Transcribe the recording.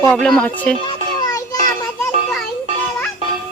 Problem আছে।